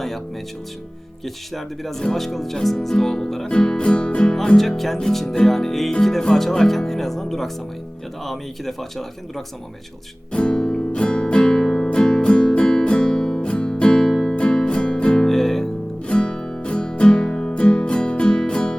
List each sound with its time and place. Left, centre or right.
1.2 s speech: centre
10.3 s music: centre
16.0 s music: centre